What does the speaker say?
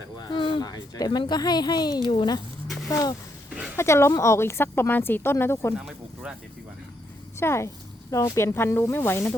แต่ว่า แต่มันก็ให้อยู่นะ ก็ ถ้าจะล้มออกอีกสักประมาณ4ต้นนะทุกคน น้ำไม่ปลูกตุลาเจ็ดดีกว่า ใช่ เราเปลี่ยนพันธุ์ดูไม่ไหวนะทุก